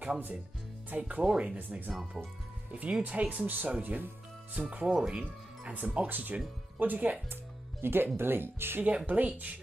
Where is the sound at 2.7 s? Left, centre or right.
Right.